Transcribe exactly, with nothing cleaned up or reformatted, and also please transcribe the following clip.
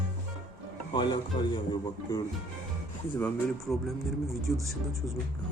Hala kar yağıyor bak, gördüm. Neyse, ben böyle problemlerimi video dışında çözmem lazım.